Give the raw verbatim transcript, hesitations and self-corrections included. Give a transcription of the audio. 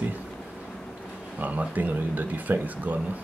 See? Ah, nothing already, the defect is gone.